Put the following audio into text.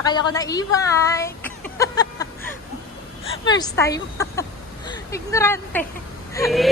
Kaya ko na e-bike. First time. Ignorante.